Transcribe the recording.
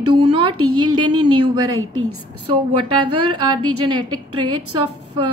Do not yield any new varieties. So whatever are the genetic traits of